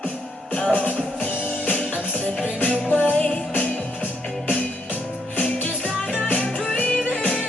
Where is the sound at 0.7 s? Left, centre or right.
Left.